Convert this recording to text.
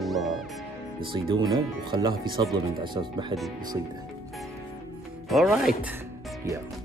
يصيدونه وخلاها في supplement على أساس ما حد يصيده. Alright, yeah.